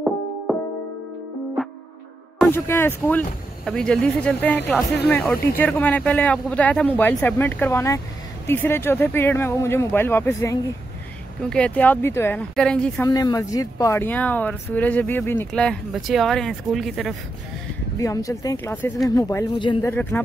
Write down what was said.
पहुंच चुके हैं स्कूल, अभी जल्दी से चलते हैं क्लासेस में। और टीचर को मैंने पहले आपको बताया था मोबाइल सबमिट करवाना है, तीसरे चौथे पीरियड में वो मुझे मोबाइल वापस देंगी, क्योंकि एहतियात भी तो है ना। करें जी, सामने मस्जिद, पहाड़ियाँ और सूरज अभी अभी निकला है, बच्चे आ रहे हैं स्कूल की तरफ। अभी हम चलते हैं क्लासेस में, मोबाइल मुझे अंदर रखना।